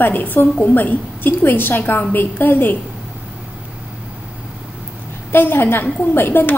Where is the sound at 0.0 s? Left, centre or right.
Left.